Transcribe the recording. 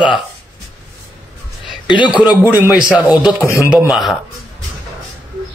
Idinkuna guri maysaan oo dadku xunba maaha.